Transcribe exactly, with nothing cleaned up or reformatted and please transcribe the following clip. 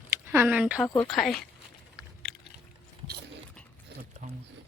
આનંદ ઠાકોર ખાય. અઠ્ઠાણું.